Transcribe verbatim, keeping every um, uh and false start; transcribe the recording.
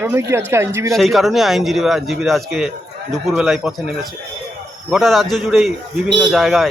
কারণে কি আজকে আইনজীবীরা সেই কারণে আইনজীবী আইনজীবীরা আজকে দুপুরবেলায় পথে নেমেছে। গোটা রাজ্য জুড়েই বিভিন্ন জায়গায়।